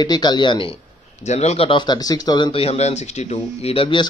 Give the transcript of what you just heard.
Kalyani general cut off 36,362, EWS.